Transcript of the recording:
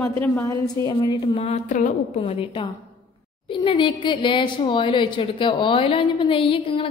മധുരം ബാലൻസ് ചെയ്യാൻ വേണ്ടിയിട്ട് മാത്രമുള്ള ഉപ്പ് മതി കേട്ടോ. പിന്നെ ഇതിലേക്ക് ലേശം ഓയിൽ ഒഴിച്ചു കൊടുക്കുക. ഓയിലോ ഇനിയിപ്പോൾ നെയ്യൊക്കെ നിങ്ങളെ